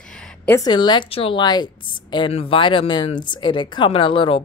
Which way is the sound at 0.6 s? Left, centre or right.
Centre.